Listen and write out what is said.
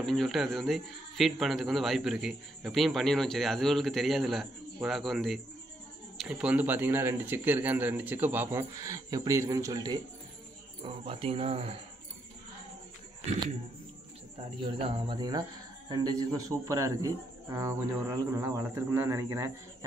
அப்படின்னு சொல்லிட்டு அது வந்து ஃபீட் பண்ணதுக்கு வந்து வாய்ப்பு இருக்குது. எப்படியும் பண்ணிடணும். சரி, அதுகளுக்கு தெரியாதுல்ல புறாக்கு வந்து. இப்போ வந்து பார்த்தீங்கன்னா ரெண்டு சிக்கு இருக்குது. அந்த ரெண்டு சிக்கு பார்ப்போம் எப்படி இருக்குன்னு சொல்லிட்டு. பார்த்தீங்கன்னா அடிக்க தான். பார்த்தீங்கன்னா ரெண்டு சிக்கும் சூப்பராக இருக்குது. கொஞ்சம் ஓரளவுக்கு நல்லா வளர்த்துருக்குன்னு தான் நினைக்கிறேன்.